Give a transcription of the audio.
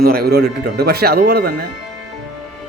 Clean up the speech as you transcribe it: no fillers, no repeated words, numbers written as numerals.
പറയുക, ഒരുപാട് ഇട്ടിട്ടുണ്ട്. പക്ഷേ അതുപോലെ തന്നെ.